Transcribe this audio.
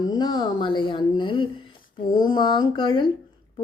அண்ணாமலை அண்ணல் பூமாங்கழல்.